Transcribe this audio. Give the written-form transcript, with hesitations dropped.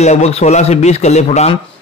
लगभग 16 से 20 कल्ले फुटान।